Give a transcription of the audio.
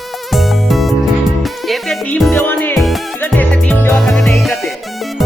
এতে ডিম দেওয়া নেই, ঠিক আছে? এতে ডিম দেওয়া থাকে না এইটাতে।